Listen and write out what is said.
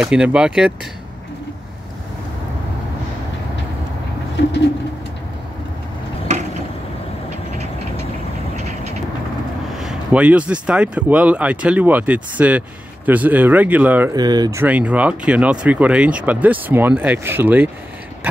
In a bucket. Why use this type? Well, I tell you what, it's there's a regular drain rock, you know, 3/4 inch, but this one actually